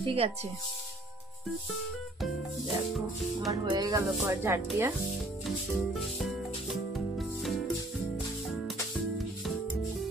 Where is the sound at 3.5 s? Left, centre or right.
Centre.